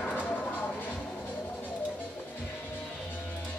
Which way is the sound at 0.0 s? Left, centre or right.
Centre.